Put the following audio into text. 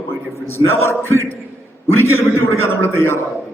My dear friends, never quit. ഒരിക്കലും വിട്ടുകൊടുക്കാൻ നമ്മൾ തയ്യാറാണ്.